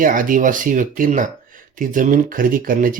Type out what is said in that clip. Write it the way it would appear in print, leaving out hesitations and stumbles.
आदिवासी व्यक्तींना ती जमीन खरेदी करण्याची.